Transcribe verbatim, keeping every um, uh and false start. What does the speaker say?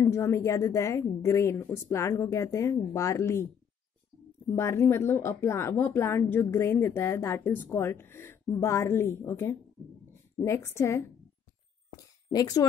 जो हमें क्या देता है? ग्रेन, उस प्लांट को कहते हैं बार्ली। बार्ली मतलब अ प्लांट, वह प्लांट जो ग्रेन देता है, that is called barley. Okay, next है, नेक्स्ट।